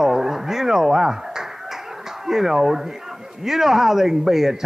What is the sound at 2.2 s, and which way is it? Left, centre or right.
A man's voice, centre.